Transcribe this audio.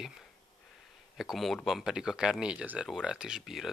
Eco módban pedig akár 4000 órát is bír.